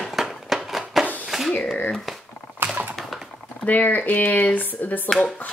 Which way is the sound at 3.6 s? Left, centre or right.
Left.